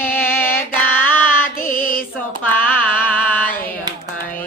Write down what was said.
ગાદી સોપાય.